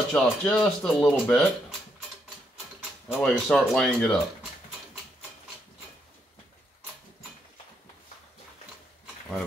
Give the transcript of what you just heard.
Off just a little bit. That way I can start laying it up. Right.